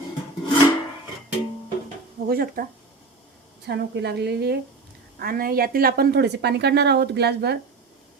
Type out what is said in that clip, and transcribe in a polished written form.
बघू शकता, छान उकळी लागलेली आहे. आणि यातील आपण थोडेसे पाणी काढणार आहोत ग्लासभर.